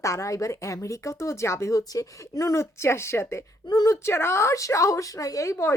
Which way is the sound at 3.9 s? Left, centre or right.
Left.